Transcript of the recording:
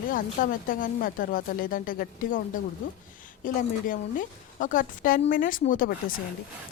అంత మెత్తగాని తర్వాత లేదంటే గట్టిగా ఉండకూడదు. ఇలా మీడియం ఉండి ఒక 10 మినిట్స్ మూత పెట్టేసేయండి.